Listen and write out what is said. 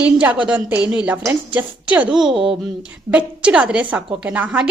Change ಆಗೋದು ಅಂತ ಏನೂ ಇಲ್ಲ ಫ್ರೆಂಡ್ಸ್, ಜಸ್ಟ್ ಅದು ಬೆಚ್ಚಗಾದರೆ ಸಾಕು, ಓಕೆನಾ? ಹಾಗೆ.